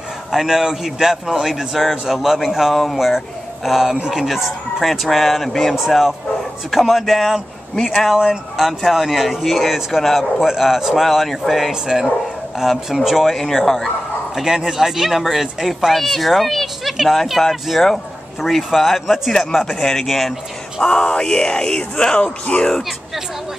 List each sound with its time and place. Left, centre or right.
0.3 s a man's voice: centre
11.7 s a man's voice: centre
14.3 s a man's voice: centre
20.9 s speech: centre
22.8 s speech: centre